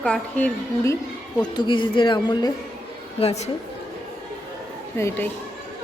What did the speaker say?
কাঠের গুঁড়ি পর্তুগিজদের আমলে গাছে, এটাই।